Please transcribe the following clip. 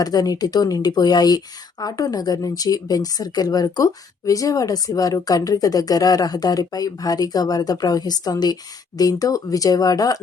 వరద నీటితో నిండిపోయాయి. ఆటోనగర్ నుంచి బెంజ్ సర్కిల్ వరకు విజయవాడ శివారు కండ్రిగ దగ్గర రహదారిపై భారీగా వరద ప్రవహిస్తోంది. దీంతో విజయవాడ,